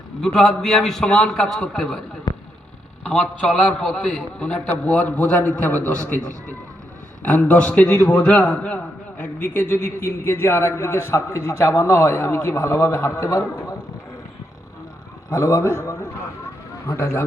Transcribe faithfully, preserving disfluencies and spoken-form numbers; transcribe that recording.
দুটো হাত দিয়ে আমি সমান কাজ করতে পারি। আমার চলার পথে কোনো একটা বোঝা নিতে হবে দশ কেজি। এখন দশ কেজির বোঝা একদিকে যদি তিন কেজি আর একদিকে সাত কেজি চাবানো হয়, আমি কি ভালোভাবে হাঁটতে পারবো? ভালোভাবে হাঁটা যাবে?